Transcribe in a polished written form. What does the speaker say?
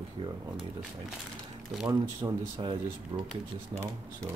here on either side. The one which is on this side, I just broke it just now, so.